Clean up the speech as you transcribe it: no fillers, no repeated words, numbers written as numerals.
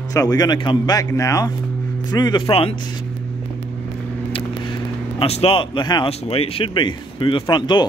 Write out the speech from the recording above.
So we're going to come back now through the front and start the house the way it should be, through the front door.